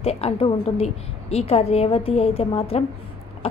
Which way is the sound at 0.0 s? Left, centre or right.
Left.